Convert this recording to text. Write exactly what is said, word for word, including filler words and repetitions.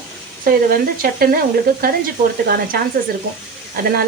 So இது வந்து சட்டுன்னு உங்களுக்கு கரிஞ்சு போகிறதுக்கான சான்சஸ் இருக்கும். அதனால்.